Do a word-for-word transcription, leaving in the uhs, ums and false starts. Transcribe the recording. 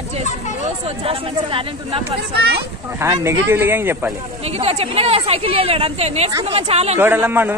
చేసిండు. సో చాలా మంచి టాలెంట్ ఉన్న పర్సన్. నెగిటివ్ ఏం చెప్పాలి? నెగిటివ్ చెప్పినా కదా, సైకిల్ చేయలేడు అంతే. నేర్చుకుందామని చాలా. కోడలమ్మ నువ్వు.